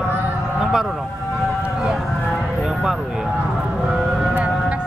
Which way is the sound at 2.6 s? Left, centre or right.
Centre.